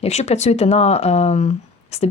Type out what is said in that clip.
Якщо працюєте на